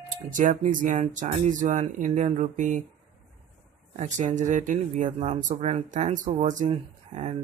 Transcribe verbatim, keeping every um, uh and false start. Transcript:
Japanese yen, Chinese yuan, Indian rupee exchange rate in Vietnam. So friends, thanks for watching and.